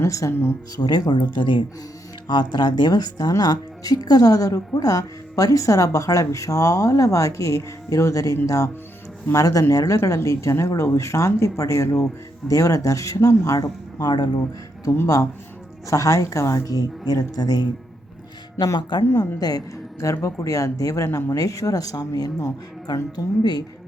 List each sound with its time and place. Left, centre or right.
0.0 s speech: left
0.8 s speech: left
2.2 s speech: left
15.0 s speech: left
18.6 s speech: left